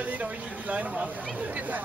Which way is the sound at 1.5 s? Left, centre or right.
Right.